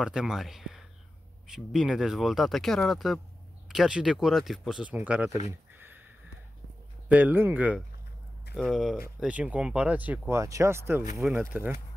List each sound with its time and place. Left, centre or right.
0.0 s speech: centre
4.9 s speech: centre
5.8 s a sound: right
7.1 s speech: right
8.5 s speech: centre
9.2 s speech: centre
10.3 s speech: right
11.2 s speech: right